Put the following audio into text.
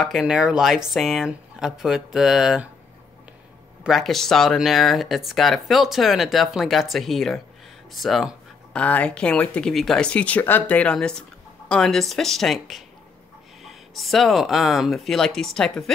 In there, live sand. I put the brackish salt in there. It's got a filter and it definitely got a heater. So I can't wait to give you guys future update on this fish tank. So if you like these type of